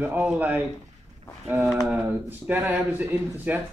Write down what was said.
Allerlei sterren hebben ze ingezet.